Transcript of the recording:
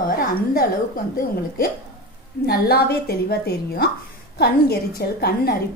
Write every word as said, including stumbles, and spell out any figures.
அந்த அளவுக்கு வந்து உங்களுக்கு நல்லாவே தெளிவாக தெரியும். கண் எரிச்சல், கண் அரிப்பு.